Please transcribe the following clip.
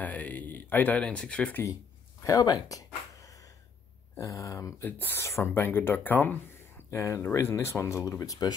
A 818650 power bank. It's from banggood.com, and the reason this one's a little bit special